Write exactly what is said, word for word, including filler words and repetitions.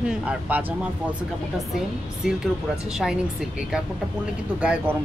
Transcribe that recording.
আর পাজামা আর ফলসের কাপড়টা সেম সিল্কের উপর আছে, শাইনিং সিল্ক। এই কাপড়টা পরলে কিন্তু গায়ে গরম।